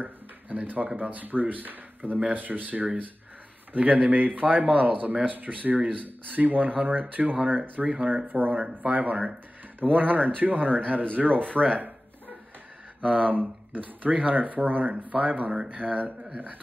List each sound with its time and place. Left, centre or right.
0.0 s speech: right
13.1 s speech: right